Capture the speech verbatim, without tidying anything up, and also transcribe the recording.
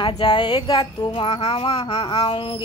जाएगा तू वहाँ वहाँ आऊंगी।